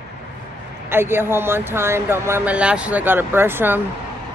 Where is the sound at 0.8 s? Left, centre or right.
Centre.